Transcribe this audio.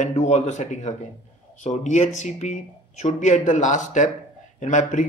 Then do all the settings again. So DHCP should be at the last step. In my